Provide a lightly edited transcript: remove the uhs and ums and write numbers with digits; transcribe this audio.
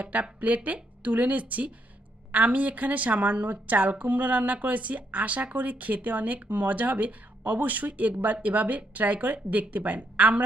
একটা প্লেটে তুলে নিচ্ছি। আমি এখানে সামান্য চাল কুমড়ো রান্না করেছি, আশা করি খেতে অনেক মজা হবে। অবশ্যই একবার এভাবে ট্রাই করে দেখতে পারেন। আমরা।